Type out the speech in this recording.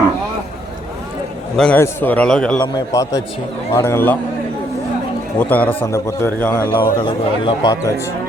அதான் கைஸ், ஓரளவுக்கு எல்லாமே பார்த்தாச்சு. மாடுங்கள்லாம் ஊத்தங்கரை சந்தை பொறுத்த வரைக்கும் எல்லாம் ஓரளவுக்கு எல்லாம் பார்த்தாச்சு.